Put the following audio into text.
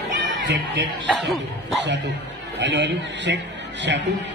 Cek, cek, satu, satu. Halo, halo, cek, satu.